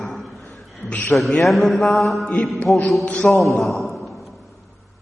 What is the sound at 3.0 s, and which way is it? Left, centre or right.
Speech, left.